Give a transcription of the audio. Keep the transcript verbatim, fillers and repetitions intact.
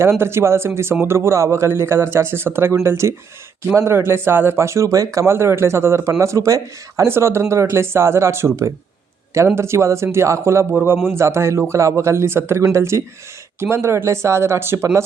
त्यानंतरची बाजार समिती समुद्रपूर, आवक आलेली एक हजार चारशे सतरा क्विंटलची. किमान दर भेटले सहा हजार पाचशे रुपये, कमाल दर भेटले सात हजार पन्नास रुपये आणि सर्वात दर भेटले सहा हजार आठशे रुपये. त्यानंतरची बाजार समिती अकोला बोरगाव जात आहे. लोकल, आवक आलेली सत्तर क्विंटलची. किमान दर भेटले सहा हजार आठशे पन्नास.